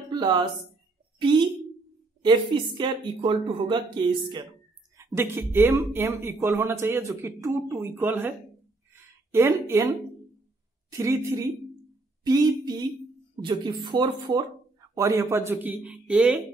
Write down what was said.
Plus P F square equal to होगा के square. देखिए M M equal होना चाहिए जो कि 2 2 इक्वल है, N N 3 3, P P जो कि 4 4 और यहाँ पर जो कि ए।